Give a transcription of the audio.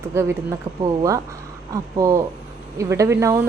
വിരുന്നൊക്കെ പോവുക. അപ്പോൾ ഇവിടെ പിന്നെ.